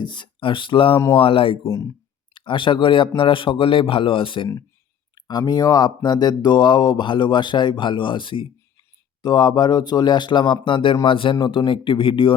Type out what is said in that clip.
আসসালামু আলাইকুম। আশা করি আপনারা সকলেই ভালো আছেন। আমিও আপনাদের দোয়া ও ভালোবাসায় ভালো আছি। তো আবারও চলে আসলাম আপনাদের মাঝে নতুন একটি ভিডিও।